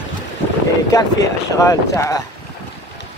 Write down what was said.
كان فيه أشغال تاع.